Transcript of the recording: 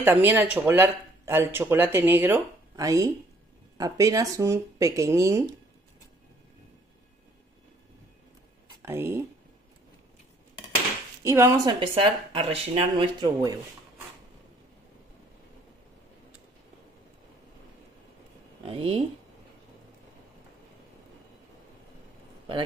También al chocolate negro, ahí, apenas un pequeñín, ahí. Y vamos a empezar a rellenar nuestro huevo. Ahí. Para